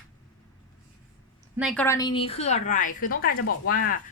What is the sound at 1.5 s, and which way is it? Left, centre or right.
A woman's voice, centre.